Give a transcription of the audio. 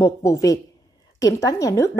Một vụ việc. Kiểm toán nhà nước.